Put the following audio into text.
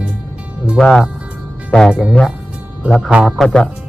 หรือว่า แตกอย่างเนี้ย ราคาก็จะ